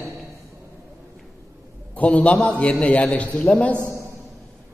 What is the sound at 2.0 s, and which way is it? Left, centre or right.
A man's voice, centre.